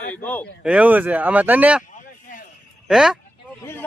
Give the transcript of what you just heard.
એવું છે. આમાં તને હે?